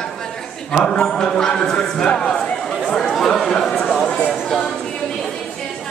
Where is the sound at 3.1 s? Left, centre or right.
Centre.